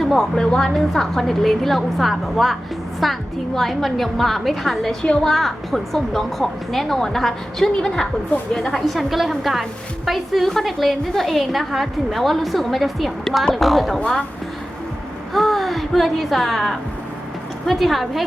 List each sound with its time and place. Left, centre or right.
0.0 s a woman's voice: centre
14.0 s speech: centre
15.3 s a woman's voice: centre